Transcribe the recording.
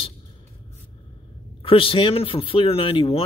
Chris Hammond from Fleer 91.